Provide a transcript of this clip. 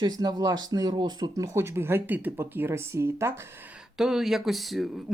Щось на власний розсуд, ну хоч би гайтити по тій Росії, так? То якось.